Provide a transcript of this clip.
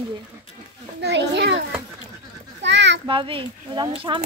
ভাবি, ওই সামনে।